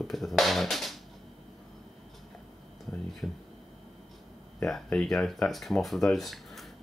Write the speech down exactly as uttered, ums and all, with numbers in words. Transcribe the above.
A bit of the light. So you can, yeah, there you go. That's come off of those.